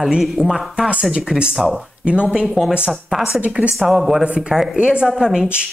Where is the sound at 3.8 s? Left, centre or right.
Centre.